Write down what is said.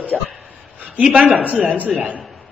一般讲自然自然。